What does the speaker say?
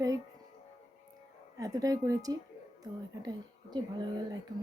এতটাই করেছি। তো এখানটাই হচ্ছে, ভালো লাগলে লাইক।